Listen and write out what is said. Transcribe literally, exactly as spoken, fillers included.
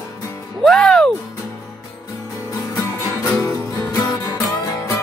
Woo!